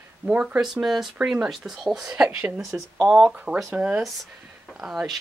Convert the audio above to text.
More Christmas, pretty much this whole section. This is all Christmas.